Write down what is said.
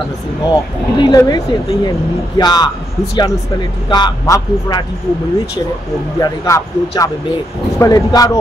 မယ်ဆိုတော့ အီတလီလက်ရွေးစင်အသင်းရဲ့နည်းပြလူစီယာနိုစပလက်တီကမာကိုဗရာတီကိုမရွေးချယ်တဲ့အပေါ်မီဒီယာတွေကပြောကြပေမဲ့စပလက်တီကတော့